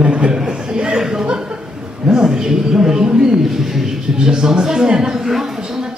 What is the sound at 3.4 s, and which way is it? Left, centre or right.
Speech, centre.